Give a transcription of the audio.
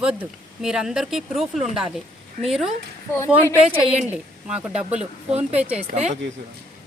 వద్దు, మీరందరికీ ప్రూఫ్లు ఉండాలి. మీరు ఫోన్పే చేయండి, మాకు డబ్బులు ఫోన్పే చేస్తే.